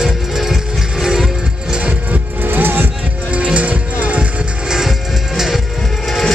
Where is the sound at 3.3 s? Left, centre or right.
Right.